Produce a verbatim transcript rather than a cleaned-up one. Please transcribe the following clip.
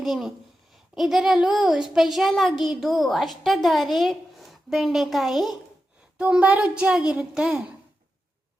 ಇದ್ದೀನಿ. ಇದರಲ್ಲೂ ಸ್ಪೆಷಲ್ ಆಗಿ ಇದು ಅಷ್ಟಧಾರೆ ಬೆಂಡೆಕಾಯಿ ತುಂಬ ರುಚಿಯಾಗಿರುತ್ತೆ.